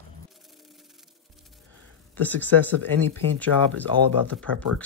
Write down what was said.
The success of any paint job is all about the prep work.